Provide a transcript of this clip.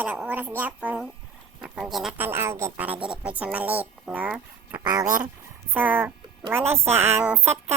Ang oras gyapon akong ginatan-aw gyud para dili po siya malate, no, ka-power. So mo na siya ang set.